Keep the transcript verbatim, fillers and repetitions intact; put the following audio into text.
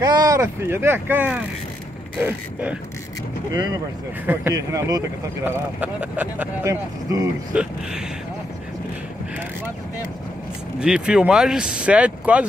Cara, filha, dê a cara. Eu, meu parceiro, tô aqui na luta com essa pirarara. Tempos duros. Quanto tempo? De filmagem, sete, quase.